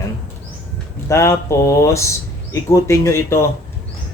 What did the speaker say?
Tapos, ikutin nyo ito.